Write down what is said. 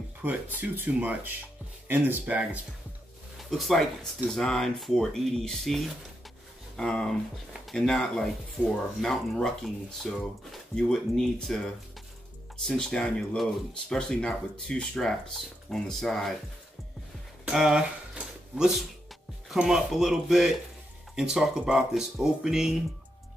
Put too much in this bag. It looks like it's designed for EDC and not like for mountain rucking, so you wouldn't need to cinch down your load, especially not with two straps on the side. Let's come up a little bit and talk about this opening.